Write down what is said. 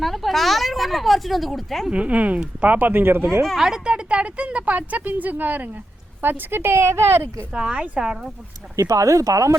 காலையில் கொண்டு பொறிச்சிட்டு வந்து கொடுத்தேன். ம், பாப்பா திங்கிறதுக்கு. அடுத்து அடுத்து அடுத்து இந்த பச்சை பிஞ்சுங்க இருங்க, வச்சுக்கிட்டே தான் இருக்கு. காய் சாப்பிட்ற பிடிச்சிக்கிறேன். இப்போ அது பழம்.